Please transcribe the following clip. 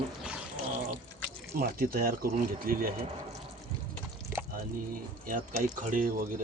माती तयार करून घेतलेली आहे आणि यात काही खडे वगैरे.